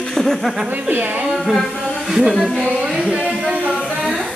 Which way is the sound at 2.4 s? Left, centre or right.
Right.